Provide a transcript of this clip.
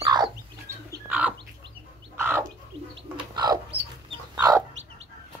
(no speech)